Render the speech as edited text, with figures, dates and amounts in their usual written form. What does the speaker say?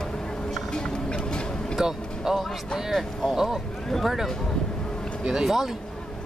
Go. Oh, who's there? Oh, Roberto. Yeah, Volley.